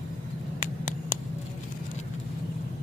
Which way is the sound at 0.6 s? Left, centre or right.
Left.